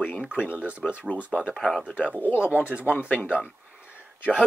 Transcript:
Queen Elizabeth, rules by the power of the devil. All I want is one thing done.